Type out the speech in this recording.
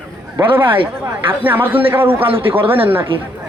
বড় ভাই, আপনি আমার জন্য কেমন উকালতি করবেন নাকি?